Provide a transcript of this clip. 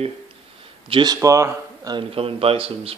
Juice bar and come and buy some.